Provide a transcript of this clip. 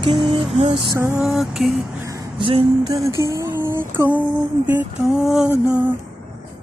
के हंसा के जिंदगी को बिताना।